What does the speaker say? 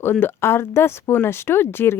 ಒಂದು ಅರ್ಧ ಸ್ಪೂನಷ್ಟು ಜೀರಿಗೆ.